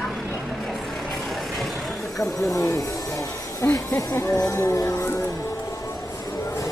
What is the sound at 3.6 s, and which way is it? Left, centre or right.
Speech, left.